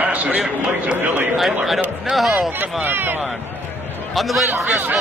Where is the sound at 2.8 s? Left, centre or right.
Right.